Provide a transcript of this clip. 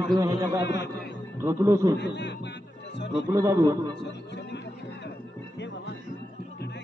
ᱦᱮᱡ ᱧᱚᱜᱚᱜᱼᱟ ᱯᱨᱚᱯᱷᱩᱞᱞᱚ ᱥᱤᱝ, ᱯᱨᱚᱯᱷᱩᱞᱞᱚ ᱵᱟᱹᱵᱩ।